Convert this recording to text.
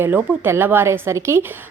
లోపు తెల్లవారేసరికి.